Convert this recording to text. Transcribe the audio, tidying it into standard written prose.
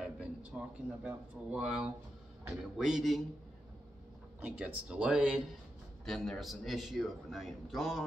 I've been talking about for a while. I've been waiting. It gets delayed. Then there's an issue of when I am gone.